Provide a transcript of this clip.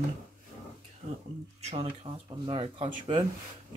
China cast by Larry Clutchburn.